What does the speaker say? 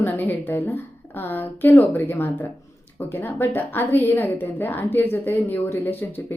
ನಾನು ಹೇಳ್ತಾ ಇಲ್ಲ, ಕೆಲವೊಬ್ಬರಿಗೆ ಮಾತ್ರ, ಓಕೆನಾ? ಬಟ್ ಆದರೆ ಏನಾಗುತ್ತೆ ಅಂದರೆ, ಆಂಟಿಯರ ಜೊತೆ ನೀವು ರಿಲೇಷನ್ಶಿಪ್.